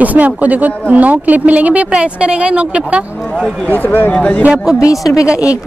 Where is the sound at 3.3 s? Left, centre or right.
Centre.